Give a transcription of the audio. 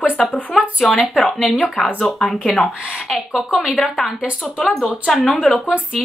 Questa profumazione, però nel mio caso anche no. Ecco, come idratante sotto la doccia non ve lo consiglio.